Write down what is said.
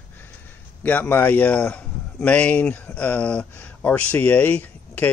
Got my main RCA.